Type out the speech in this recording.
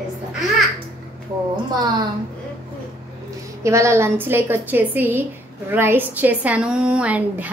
ఓమా, ఇవాళ lunch lake వచ్చేసి rice చేశాను అండ్.